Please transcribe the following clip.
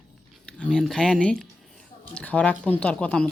আমি এখন খাইয়া নিই, খাওয়ার আগ পর্যন্ত আর কথা।